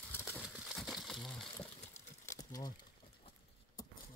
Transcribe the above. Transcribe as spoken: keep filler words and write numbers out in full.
وای وای.